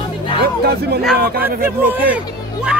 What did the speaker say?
Kaziman nou wè Kanapevè bloke.